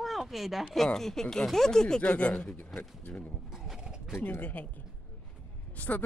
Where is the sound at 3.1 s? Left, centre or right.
Left.